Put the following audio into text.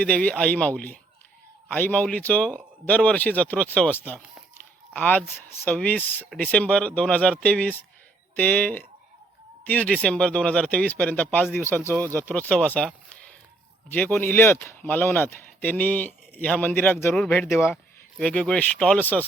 देवी आई माऊली. आई माऊलीचो दरवर्षी जत्रोत्सव असता. आज 26 डिसेंबर 2023 ते 30 डिसेंबर 2023पर्यंत 5 दिवसांचो जत्रोत्सव असा. जे कोण इलेत मालवणात त्यांनी ह्या मंदिराक जरूर भेट देवा. वेगवेगळे स्टॉल्स.